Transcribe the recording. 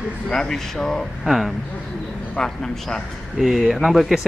Barber shop. Part nam sat. Anang bo kese.